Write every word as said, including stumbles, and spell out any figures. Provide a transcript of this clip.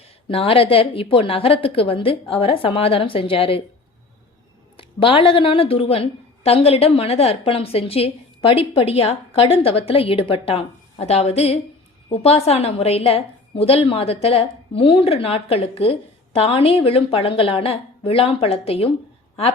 நாரதர் இப்போ நகரத்துக்கு வந்து அவரை சமாதானம் செஞ்சாரு. பாலகனான துருவன் தங்களிடம் மனதை அர்ப்பணம் செஞ்சு படிப்படியா கடுந்தவத்துல ஈடுபட்டான். அதாவது உபாசன முறையில முதல் மாதத்துல மூன்று நாட்களுக்கு தானே விழும் பழங்களான விளாம்பழத்தையும்.